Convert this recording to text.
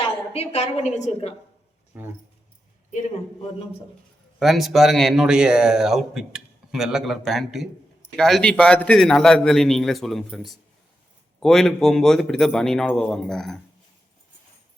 அப்படியே கரை பண்ணி வச்சிருக்கான். இருங்க ஒரு நிமிஷம். ஃப்ரெண்ட்ஸ் பாருங்கள், என்னுடைய அவுட்ஃபிட் வெள்ளை கலர் பேண்ட்டு. கழட்டி பார்த்துட்டு இது நல்லா இருக்குது இல்லையா நீங்களே சொல்லுங்கள் ஃப்ரெண்ட்ஸ். கோயிலுக்கு போகும்போது இப்படி தான் பனியனோட போவாங்களா?